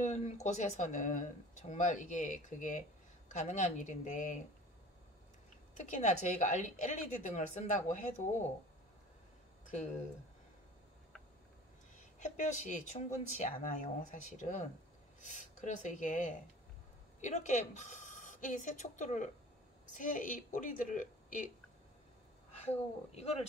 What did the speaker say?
곳에서는 정말 이게 그게 가능한 일인데, 특히나 저희가 LED 등을 쓴다고 해도 그 햇볕이 충분치 않아요, 사실은. 그래서 이게 이렇게 막 이 새촉들을, 새 이 뿌리들을, 아유, 이거를.